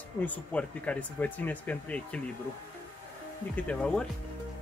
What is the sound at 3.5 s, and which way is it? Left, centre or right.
Speech, centre.